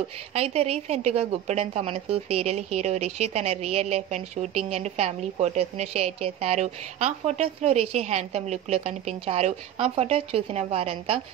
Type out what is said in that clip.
అయితే రీసెంట్గా గుప్పెడంత మనసు సీరియల్ హీరో రిషి తన real life and shooting and family ఫొటోస్ను share చేశారు. ఆ ఫొటోస్లో రిషి హ్యాండ్సమ్ లుక్లో కనిపించారు. ఆ ఫొటోస్ చూసిన వారంతా